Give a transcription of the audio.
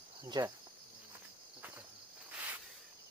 Ntse.